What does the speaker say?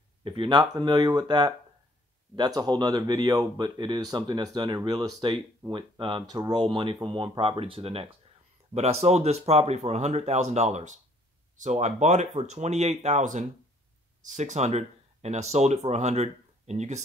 If you're not familiar with that, that's a whole nother video, but it is something that's done in real estate to roll money from one property to the next. But I sold this property for $100,000. So I bought it for $28,600 and I sold it for 100. And you can